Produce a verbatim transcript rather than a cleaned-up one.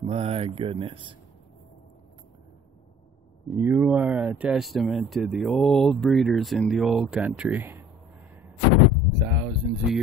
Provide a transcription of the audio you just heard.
My goodness. You are a testament to the old breeders in the old country. Thousands of years.